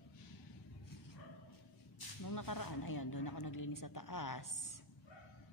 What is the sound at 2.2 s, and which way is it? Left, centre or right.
A woman's voice, left.